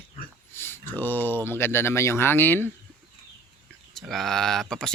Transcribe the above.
So maganda naman yung hangin. Tsaka.